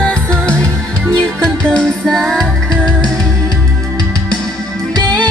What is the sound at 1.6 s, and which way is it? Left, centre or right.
Music, centre.